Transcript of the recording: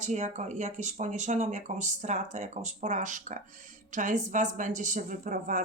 Poniesioną jakąś stratę, jakąś porażkę. Część z Was będzie się wyprowadzać.